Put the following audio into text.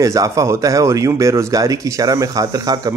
इजाफा होता है और यूं बेरोजगारी की शरह में खातिर ख्वाह कमी।